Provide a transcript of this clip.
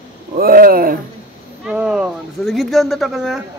ओ। गीत गाउनु त टक्कमा।